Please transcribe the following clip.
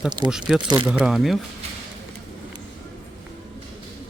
Також 500 грамів.